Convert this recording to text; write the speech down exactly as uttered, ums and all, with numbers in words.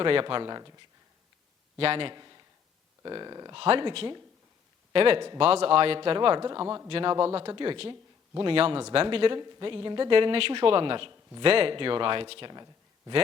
Yaparlar diyor. Yani e, halbuki evet bazı ayetler vardır ama Cenab-ı Allah da diyor ki bunu yalnız ben bilirim ve ilimde derinleşmiş olanlar ve diyor ayet-i kerimede. Ve.